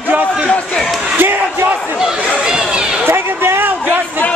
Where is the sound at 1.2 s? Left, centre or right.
Right.